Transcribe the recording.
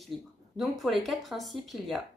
Équilibre. Donc pour les quatre principes, il y a